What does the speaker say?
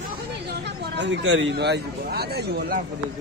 ꯑꯗꯨ ꯀꯔꯤꯅꯣ ꯍꯥꯏꯁꯤꯕꯣ? ꯑꯥꯗ ꯌꯣꯟ ꯂꯥꯛꯄꯗꯁꯨ꯫